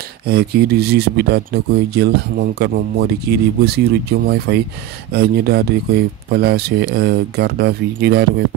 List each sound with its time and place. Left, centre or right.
0.3 s speech: right